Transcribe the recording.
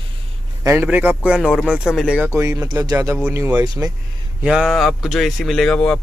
Hand brake आपको यहाँ normal सा मिलेगा, कोई मतलब ज़्यादा वो नहीं हुआ इसमें। यहाँ आपको जो एसी मिलेगा वो।